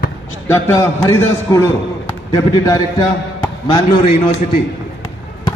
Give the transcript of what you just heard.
Doctor Haridas Kulur, Deputy Director, Mangalore University.